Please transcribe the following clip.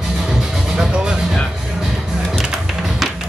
Готовы? Да.